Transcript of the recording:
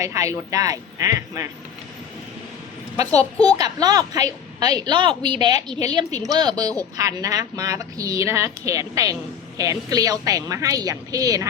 ท้ายรถได้ อ่ะ มา ประกบคู่กับรอกไพเอ้ยรอก V b a d Ethereum Silver เบอร์ 6,000 นะคะ มาสักทีนะคะ แขนแต่งแขนเกลียวแต่งมาให้อย่างเท่นะคะ